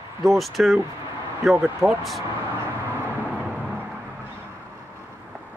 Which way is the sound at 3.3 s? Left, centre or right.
Right.